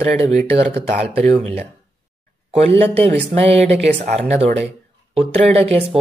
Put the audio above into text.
ഉത്രയുടെ വീട്ടുകാർക്ക് താല്പര്യവുമില്ല. കൊല്ലത്തെ വിസ്മയയുടെ case അറിഞ്ഞതോടെ ഉത്രയുടെ case.